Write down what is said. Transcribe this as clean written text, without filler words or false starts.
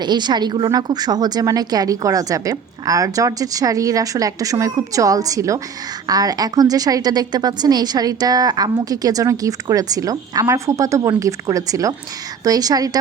এই শাড়িগুলো না খুব সহজে মানে ক্যারি করা যাবে। আর জর্জেট শাড়ির আসলে একটা সময় খুব চল ছিল। আর এখন যে শাড়িটা দেখতে পাচ্ছেন, এই শাড়িটা আম্মুকে কে যেন গিফট করেছিল, আমার ফুফাতো বোন গিফট করেছিল। তো এই শাড়িটা